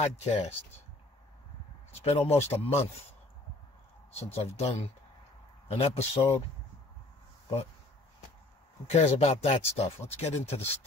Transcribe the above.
Podcast. It's been almost a month since I've done an episode, but who cares about that stuff? Let's get into the